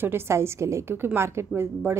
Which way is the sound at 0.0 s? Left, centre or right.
Right.